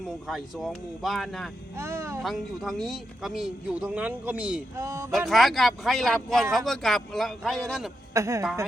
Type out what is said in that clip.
มงไข่สองหมู่บ้านนะ เออ ทางอยู่ทางนี้ก็มีอยู่ทางนั้นก็มี เออ บัดขากลับใครหลับก่อนเขาก็กลับละใครนั่นน่ะตาย